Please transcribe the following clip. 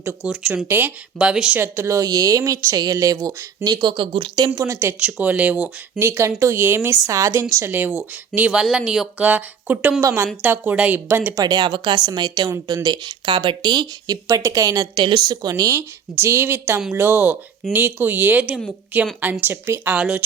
కూర్చుంటే భవిష్యత్తులో ఏమీ చేయలేవు, నీకు ఒక గుర్తింపును తెచ్చుకోలేవు, నీకంటూ ఏమీ సాధించలేవు. నీ వల్ల నీ యొక్క కుటుంబం అంతా కూడా ఇబ్బంది పడే అవకాశం అయితే ఉంటుంది. కాబట్టి ఇప్పటికైనా తెలుసుకొని జీవితంలో నీకు ఏది ముఖ్యం అని చెప్పి ఆలోచించు.